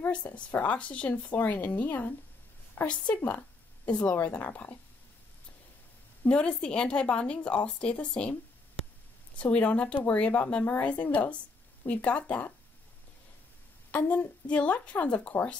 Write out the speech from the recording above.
Reverse this. For oxygen, fluorine, and neon, our sigma is lower than our pi. Notice the antibondings all stay the same, so we don't have to worry about memorizing those. We've got that. And then the electrons, of course,